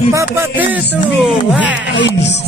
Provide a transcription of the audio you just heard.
Papatito!